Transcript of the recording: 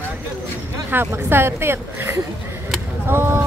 ហើបមកខ្សែទៀតអូ។